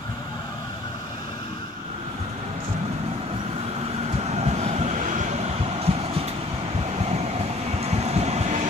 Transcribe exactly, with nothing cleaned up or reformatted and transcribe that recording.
(no speech)